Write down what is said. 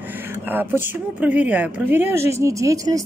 А почему проверяю? Проверяю жизнедеятельность.